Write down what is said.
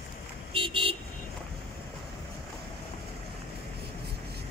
(no speech)